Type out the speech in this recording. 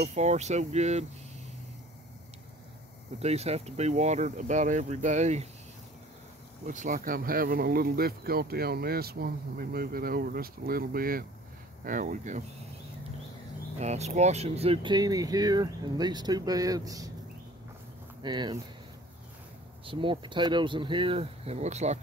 So far, so good. But these have to be watered about every day. Looks like I'm having a little difficulty on this one. Let me move it over just a little bit. There we go. Squash and zucchini here in these two beds. And some more potatoes in here. And it looks like